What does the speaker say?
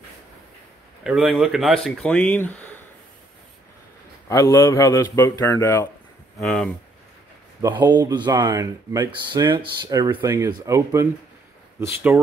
Everything looking nice and clean. I love how this boat turned out. The whole design makes sense. Everything is open. The storage.